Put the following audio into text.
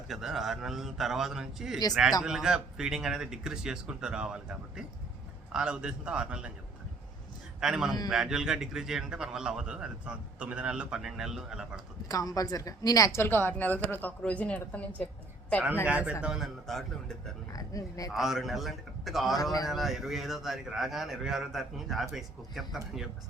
కదా, 6 నెలల తర్వాత నుంచి గ్రాడ్యువల్ గా ఫీడింగ్ అనేది డిక్రీజ్ చేసుకుంటూ రావాలి కాబట్టి అలా ఉద్దేశంతో 6 నెలలు అని చెప్తారు. కానీ మనం గ్రాడ్యువల్ గా డిక్రీజ్ చేయాలంటే మన వల్ల అవ్వదు. అది 9 నెలలు, 12 నెలలు అలా పడుతుంది. కంపల్సరిగా. నేను యాక్చువల్గా 6 నెలల తర్వాత ఒక రోజు నెడతాను నేను చెప్పాను. సడన్ గా ఆపేద్దామని అన్న థాట్లో ఉండిద్దాన్ని. నేనైతే 6 నెలలు అంటే కరెక్ట్గా 6వ నెల 25వ తారీఖు రాగానే 26వ తారీఖు నుంచి ఆపేసి కుక్కేస్తానని చెప్పేసి.